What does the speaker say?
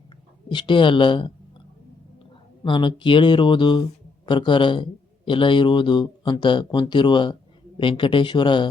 ಇಷ್ಟೇ ಅಲ್ಲ, ನಾನು ಕೇಳಿರುವುದು ಪ್ರಕಾರ ಎಲ್ಲ ಇರುವುದು ಅಂತ ಕುಂತಿರುವ ವೆಂಕಟೇಶ್ವರ.